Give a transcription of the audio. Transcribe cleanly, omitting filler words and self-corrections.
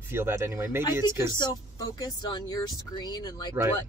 Feel that anyway. Maybe it's I think you're so focused on your screen and like what